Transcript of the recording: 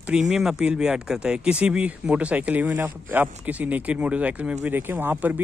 Premium appeal भी add करता है। किसी भी मोटरसाइकिल, इवन आप किसी नेकेड मोटरसाइकिल में भी देखें, वहाँ पर भी।